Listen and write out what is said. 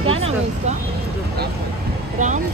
क्या नाम है इसका? राम.